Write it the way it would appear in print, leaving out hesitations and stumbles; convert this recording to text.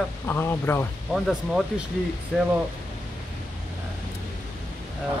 Aha, bravo. Onda smo otišli selo.